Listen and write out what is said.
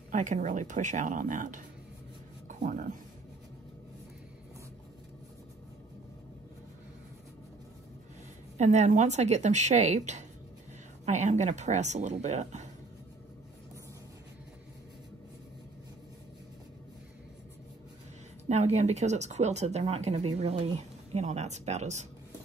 I can really push out on that corner. And then once I get them shaped, I am going to press a little bit. Now again, because it's quilted, they're not going to be really, you know, that's about as